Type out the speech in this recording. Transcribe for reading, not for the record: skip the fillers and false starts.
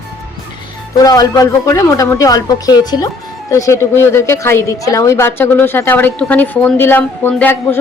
তো ওরা অল্প অল্প করে মোটামুটি অল্প খেয়েছিল, তো সেটুকুই ওদেরকে খাইয়ে দিচ্ছিলাম। ওই বাচ্চাগুলোর সাথে আবার একটুখানি ফোন দিলাম, ফোন দেখ বসে।